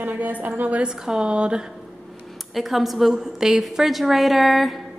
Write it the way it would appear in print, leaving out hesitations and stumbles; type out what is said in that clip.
I guess. I don't know what it's called. It comes with a refrigerator.